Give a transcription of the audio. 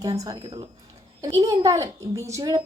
സാധിക്കത്തുള്ളൂ. ഇനി എന്തായാലും വിജയുടെ